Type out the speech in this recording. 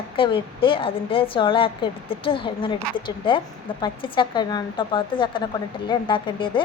ചക്ക വെട്ടി അതിന്റെ ചുളയൊക്കെ എടുത്തിട്ട് ഇങ്ങനെ എടുത്തിട്ടുണ്ട്. ഇത് പച്ച ചക്കയാണ് കേട്ടോ, പഴുത്ത ചക്കനെ കൊണ്ടിട്ടല്ലേ ഉണ്ടാക്കേണ്ടത്.